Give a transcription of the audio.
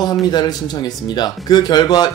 합니다를 신청했습니다. 그 결과.